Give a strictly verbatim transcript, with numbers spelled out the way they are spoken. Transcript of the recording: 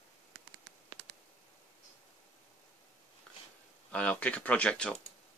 And I'll kick a project up.